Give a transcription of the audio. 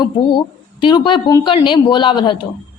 ભૂવો ધીરુભાઈ ભૂંકણને બોલાવેલ હતો.